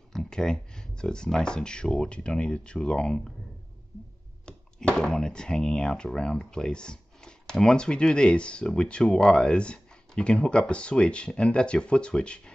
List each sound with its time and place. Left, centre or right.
0.1 s speech: centre
4.5 s speech: centre